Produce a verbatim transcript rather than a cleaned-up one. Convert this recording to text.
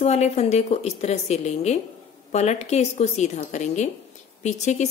वाले फंदे को इस तरह से लेंगे, पलट के इसको सीधा करेंगे, पीछे की।